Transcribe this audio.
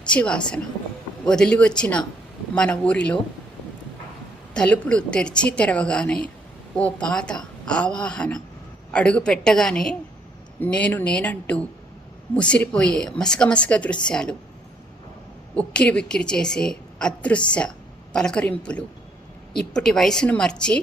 వాసన. వదిలి వచ్చిన మన ఊరిలో తలుపులు తెరిచి తెరవగానే ఓ పాత ఆవాహన, అడుగు పెట్టగానే నేను నేనంటూ ముసిరిపోయే మసక మసక దృశ్యాలు, ఉక్కిరి బిక్కిరి చేసే అదృశ్య పలకరింపులు, ఇప్పటి వయసును మర్చి.